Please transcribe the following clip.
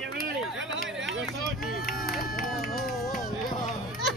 Get ready. We're gonna throw it to you.